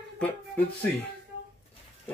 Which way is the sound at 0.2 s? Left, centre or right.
Centre.